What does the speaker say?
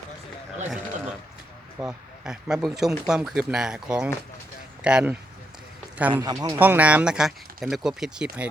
พออ่ะมาเบิ่งชมความคืบหน้าของ การ ทำห้องน้ำนะคะจะไม่กลัวพิษชีพให้